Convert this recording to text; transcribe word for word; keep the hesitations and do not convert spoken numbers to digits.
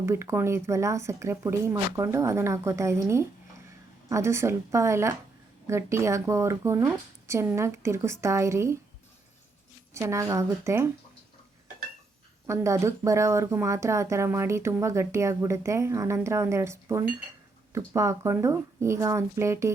ರುಬ್ಬಿಟ್ಕೊಂಡಿದ್ವಲ್ಲ ಸಕ್ಕರೆ ಪುಡಿ ಮಾಡಿಕೊಂಡು ಅದನ್ನು ಹಾಕ್ಕೋತಾ ಇದ್ದೀನಿ. ಅದು ಸ್ವಲ್ಪ ಎಲ್ಲ ಗಟ್ಟಿ ಆಗೋವರೆಗೂ ಚೆನ್ನಾಗಿ ತಿರುಗಿಸ್ತಾ ಇರಿ, ಚೆನ್ನಾಗಾಗುತ್ತೆ. ಒಂದು ಅದಕ್ಕೆ ಬರೋವರೆಗೂ ಮಾತ್ರ ಆ ಥರ ಮಾಡಿ, ತುಂಬ ಗಟ್ಟಿಯಾಗಿಬಿಡುತ್ತೆ. ಆನಂತರ ಒಂದೆರಡು ಸ್ಪೂನ್ ತುಪ್ಪ ಹಾಕ್ಕೊಂಡು ಈಗ ಒಂದು ಪ್ಲೇಟಿಗೆ.